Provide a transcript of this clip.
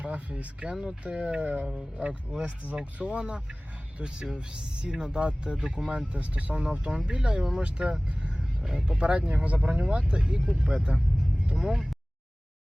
Фотографії скинути, лист з аукціону, тобто всі надати документи стосовно автомобіля, і ви можете попередньо його забронювати і купити. Тому.